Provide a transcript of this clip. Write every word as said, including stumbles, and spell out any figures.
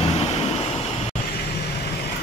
(no speech)